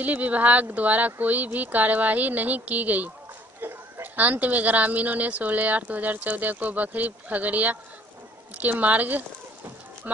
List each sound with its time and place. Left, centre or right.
0.0 s a woman's voice: right